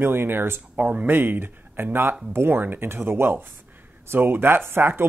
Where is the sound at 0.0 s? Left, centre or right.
Right.